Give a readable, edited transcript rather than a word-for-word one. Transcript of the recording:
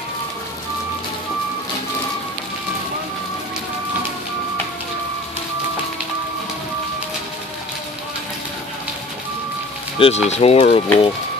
This is horrible.